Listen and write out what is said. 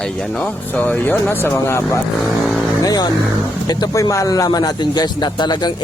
Ayan, no? So, yun, no, sa mga ngayon, ito po yung malalaman natin, guys, na talagang